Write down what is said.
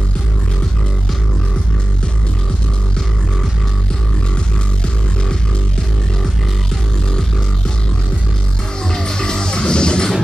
(no speech)